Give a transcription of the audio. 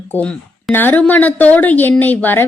நறுமணத்தோடு என்னை.